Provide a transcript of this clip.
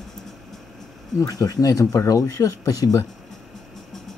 Ну что ж, на этом, пожалуй, все. Спасибо.